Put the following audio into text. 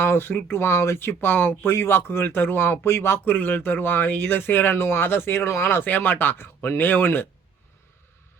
சுருட்டுவான், வச்சுப்பான், பொய் வாக்குகள் தருவான், பொய் வாக்குறுதிகள் தருவான், இதை செய்கிறன்னுவான், அதை செய்கிறனுவான், ஆனால் செய்ய மாட்டான். ஒன்றே ஒன்று.